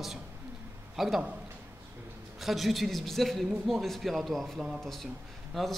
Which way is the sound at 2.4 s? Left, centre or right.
Centre.